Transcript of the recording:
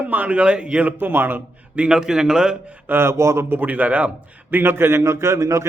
ആളുകളെ എളുപ്പമാണ്. നിങ്ങൾക്ക് ഞങ്ങൾ ഗോതമ്പ് പൊടി തരാം, നിങ്ങൾക്ക്